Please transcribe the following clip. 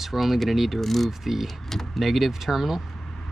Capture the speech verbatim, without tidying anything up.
We're only gonna need to remove the negative terminal.